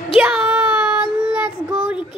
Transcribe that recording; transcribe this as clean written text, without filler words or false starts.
Ja, let's go.